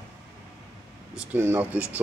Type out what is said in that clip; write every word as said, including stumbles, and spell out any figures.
Just cleaning off this truck.